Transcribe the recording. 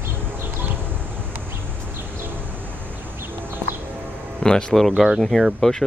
Nice little garden here, bushes.